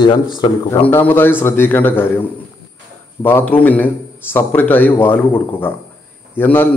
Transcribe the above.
ചെയ്യാൻ ശ്രമിക്കുക. രണ്ടാമതായി ശ്രദ്ധിക്കേണ്ട കാര്യം, ബാത്റൂമിന് സെപ്പറേറ്റായി വാൽവ് കൊടുക്കുക. എന്നാൽ